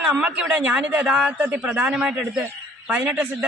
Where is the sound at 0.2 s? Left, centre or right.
Centre.